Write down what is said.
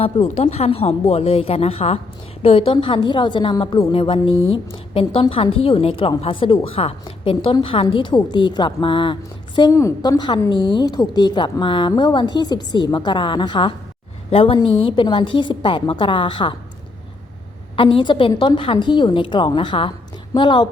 มาปลูกต้นพันธุ์หอมบั่วเลยกันนะคะ โดยต้นพันธุ์ที่เราจะนำมาปลูกในวันนี้ เป็นต้นพันธุ์ที่อยู่ในกล่องพัสดุค่ะ เป็นต้นพันธุ์ที่ถูกตีกลับมา ซึ่งต้นพันธุ์นี้ถูกตีกลับมาเมื่อวันที่ 14 มกรานะคะ และวันนี้เป็นวันที่ 18 มกราค่ะ อันนี้จะเป็นต้นพันธุ์ที่อยู่ในกล่องนะคะ เมื่อเรา